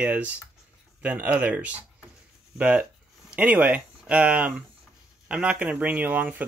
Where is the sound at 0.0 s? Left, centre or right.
Right.